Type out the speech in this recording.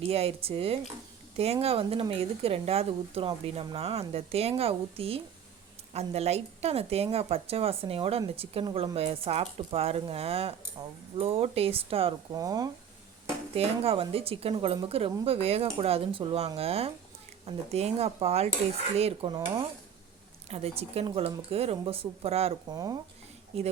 Ready ஆயிடுச்சு. தேங்காய் வந்து நம்ம எதுக்கு ரெண்டாவது ஊற்றுறோம் அப்படின்னம்னா, அந்த தேங்காய் ஊற்றி அந்த லைட்டாக அந்த தேங்காய் பச்சை வாசனையோடு அந்த சிக்கன் குழம்பை சாப்பிட்டு பாருங்கள், அவ்வளோ டேஸ்ட்டாக இருக்கும். தேங்காய் வந்து சிக்கன் குழம்புக்கு ரொம்ப வேகக்கூடாதுன்னு சொல்லுவாங்க. அந்த தேங்காய் பால் டேஸ்ட்லேயே இருக்கணும். அது சிக்கன் குழம்புக்கு ரொம்ப சூப்பராக இருக்கும். இதை.